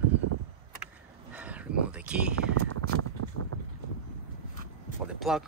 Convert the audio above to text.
Remove the key or the plug.